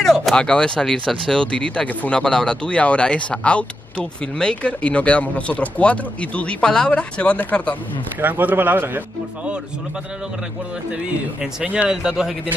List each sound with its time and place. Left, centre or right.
0.0 s a sound: centre
0.4 s speech: centre
6.6 s speech: centre
8.2 s a man's voice: right
11.6 s speech: centre